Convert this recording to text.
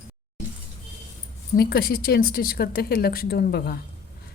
मी कशी chain stitch करते हे लक्ष देऊन बघा.